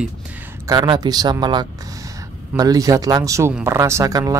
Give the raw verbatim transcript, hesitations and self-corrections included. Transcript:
Karena bisa melihat langsung, merasakan.